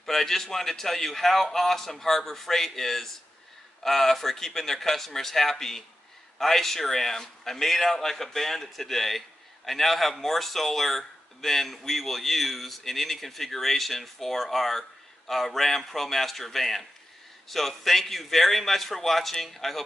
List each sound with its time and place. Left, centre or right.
0.0 s a man's voice: centre